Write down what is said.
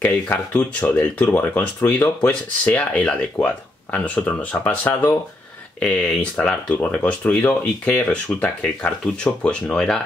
Que el cartucho del turbo reconstruido pues sea el adecuado. A nosotros nos ha pasado instalar turbo reconstruido y que resulta que el cartucho pues no era